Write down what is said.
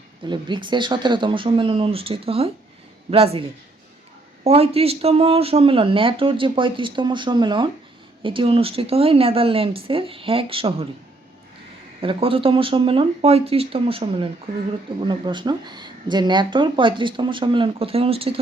তাহলে ব্রিক্সের 17তম সম্মেলন অনুষ্ঠিত হয় ব্রাজিলে। 35তম সম্মেলন, ন্যাটোর যে 35তম সম্মেলন, এটি অনুষ্ঠিত হয় নেদারল্যান্ডসের হ্যাগ শহরে। তাহলে কততম সম্মেলন? 35তম সম্মেলন। খুবই গুরুত্বপূর্ণ প্রশ্ন যে ন্যাটোর 35তম সম্মেলন কোথায় অনুষ্ঠিত?